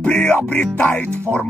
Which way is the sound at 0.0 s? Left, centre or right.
Left.